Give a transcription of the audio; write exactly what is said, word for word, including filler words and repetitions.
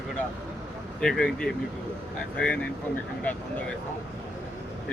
కూడా సేకరించి మీకు సరైన ఇన్ఫర్మేషన్ కూడా తొందరగా ఇస్తాం.